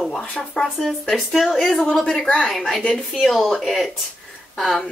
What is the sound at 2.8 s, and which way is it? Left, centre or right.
Speech, left.